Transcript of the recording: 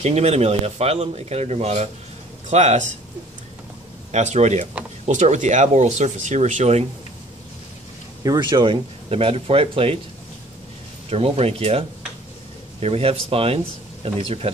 Kingdom Animalia, phylum Echinodermata, class Asteroidea. We'll start with the aboral surface. Here we're showing the madreporite plate, dermal branchia. Here we have spines, and these are